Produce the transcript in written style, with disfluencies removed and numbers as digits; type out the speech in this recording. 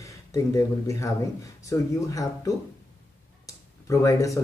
thing they will be having. So you have to provide a